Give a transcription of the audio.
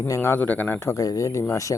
25ဆိုတဲ့ဂဏန်းထွက်ခဲ့တယ်ဒီမှာ